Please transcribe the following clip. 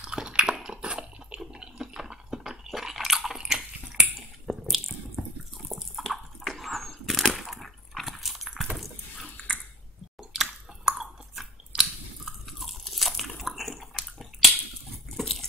(no speech)